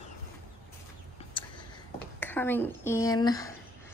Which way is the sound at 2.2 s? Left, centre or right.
Centre.